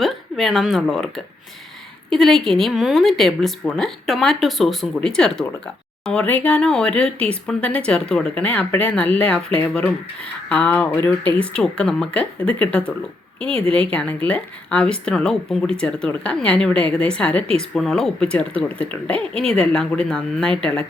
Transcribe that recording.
വേണം എന്നുള്ളവർക്ക്. ഇതിലേക്ക് ഇനി 3 table spoon tomato സോസും കൂടി ചേർത്ത് കൊടുക്കാം. ഒറേഗാനോ 1 ടീസ്പൂൺ തന്നെ ചേർത്ത് കൊടുക്കണേ, അപ്പോഴേ നല്ല ആ ഫ്ലേവറും ആ ഒരു ടേസ്റ്റും ഒക്കെ നമുക്ക് ഇത് കിട്ടത്തുള്ളൂ. ഇനി ഇതിലേക്കാണെങ്കിൽ ആവശ്യത്തിനുള്ള ഉപ്പും കൂടി ചേർത്ത് കൊടുക്കാം. ഞാനിവിടെ ഏകദേശം 1/2 ടീസ്പൂണോളം ഉപ്പ് ചേർത്ത് കൊടുത്തിട്ടുണ്ട്. ഇനി ഇതെല്ലാം കൂടി നന്നായിട്ട് ഇളക്കി.